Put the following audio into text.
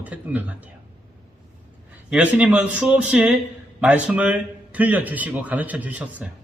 못했던 것 같아요. 예수님은 수없이 말씀을 들려주시고 가르쳐 주셨어요.